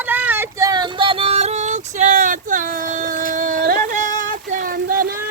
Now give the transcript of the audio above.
चंदन वृक्षाचा, चंदन.